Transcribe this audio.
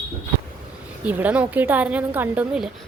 ഇവിടെ നോക്കിയിട്ട് ആരെയൊന്നും കണ്ടൊന്നുമില്ല.